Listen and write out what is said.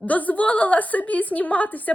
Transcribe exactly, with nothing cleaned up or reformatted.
Дозволила собі зніматися.